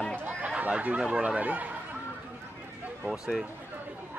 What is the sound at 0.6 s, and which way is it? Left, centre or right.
Speech, right.